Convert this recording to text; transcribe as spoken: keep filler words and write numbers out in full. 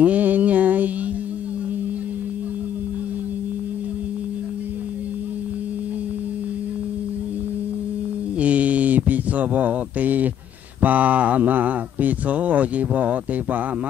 Ngai pi so bo te pa ma pi so ji bo te pa ma.